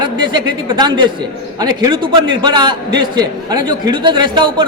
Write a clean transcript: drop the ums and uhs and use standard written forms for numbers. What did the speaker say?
ભારત દેશ એ ખેતી પ્રધાન દેશ છે અને ખેડૂત ઉપર નિર્ભર આ દેશ છે અને જો ખેડૂત જ રસ્તા ઉપર